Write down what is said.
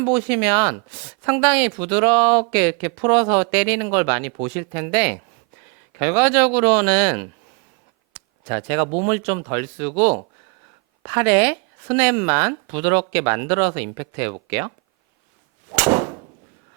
보시면 상당히 부드럽게 이렇게 풀어서 때리는 걸 많이 보실 텐데, 결과적으로는 자, 제가 몸을 좀 덜 쓰고 팔에 스냅만 부드럽게 만들어서 임팩트 해볼게요.